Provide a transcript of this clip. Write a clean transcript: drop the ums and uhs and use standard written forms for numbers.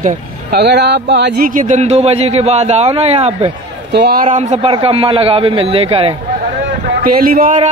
अगर आप आज ही के दिन 2 बजे के बाद आओ ना यहाँ पे तो आराम से परिक्रमा लगावे मिल जाए करें। पहली बार।